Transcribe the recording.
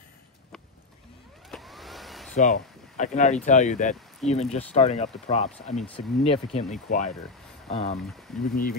So I can already tell you that even just starting up the props, I mean, significantly quieter. You can even